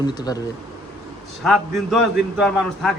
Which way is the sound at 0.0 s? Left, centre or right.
Centre.